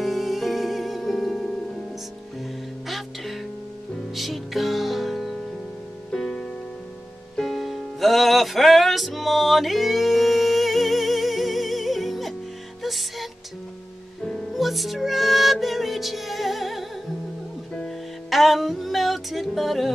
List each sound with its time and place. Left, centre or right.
0.0 s music: centre
4.1 s music: centre
6.2 s music: centre
7.3 s music: centre
14.2 s music: centre
14.5 s music: centre
17.8 s music: centre